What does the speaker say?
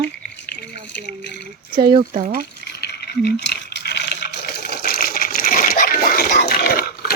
చెయ్యి ఊపుతావా?